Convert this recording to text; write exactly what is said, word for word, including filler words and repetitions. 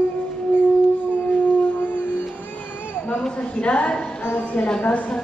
Vamos a girar hacia la casa.